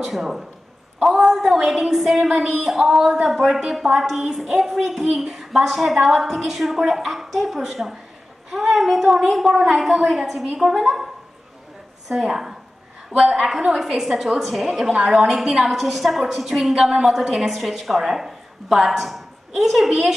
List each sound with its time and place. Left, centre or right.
0.0 s a woman's voice: centre
12.1 s a woman's voice: centre
14.9 s a woman's voice: centre
15.1 s a woman's voice: centre